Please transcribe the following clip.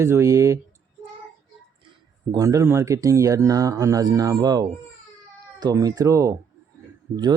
જોઈએ ગોંડલ માર્કેટિંગ યાર્ડના અનાજના ભાવ. તો મિત્રો, જો